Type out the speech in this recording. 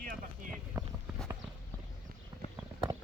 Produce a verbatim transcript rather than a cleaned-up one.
Отдохни.